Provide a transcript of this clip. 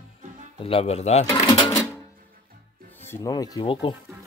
La verdad, si no me equivoco.